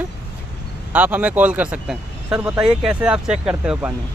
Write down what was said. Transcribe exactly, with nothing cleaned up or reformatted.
आप हमें कॉल कर सकते हैं। सर बताइए कैसे आप चेक करते हो पानी?